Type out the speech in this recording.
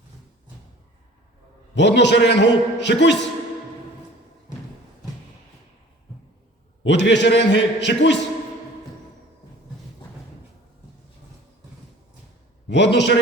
В одну шеренгу шикуйсь! У дві шеренги шикуйсь! В одну шеренгу.